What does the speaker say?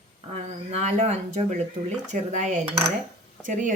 നാലോ അഞ്ചോ വെളുത്തുള്ളി ചെറുതായി അരിഞ്ഞത്, ചെറിയ.